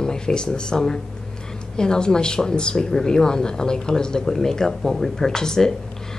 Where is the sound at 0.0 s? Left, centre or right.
Centre.